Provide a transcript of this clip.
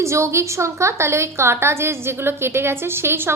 যৌগিক সংখ্যা, তাহলে ওই কাটা যেগুলো কেটে গেছে সেই।